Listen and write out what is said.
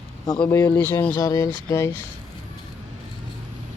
Ako violation sa rails, guys.